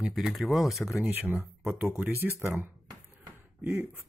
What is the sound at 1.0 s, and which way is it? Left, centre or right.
Speech, right.